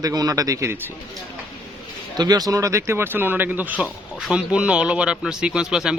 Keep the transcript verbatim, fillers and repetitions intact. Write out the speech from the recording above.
থেকে ওনাটা দেখিয়ে দিচ্ছি। তো ভিউয়ার্স, ওনাটা দেখতে পাচ্ছেন, ওনাটা কিন্তু সম্পূর্ণ অল ওভার আপনার সিকোয়েন্স প্লাস।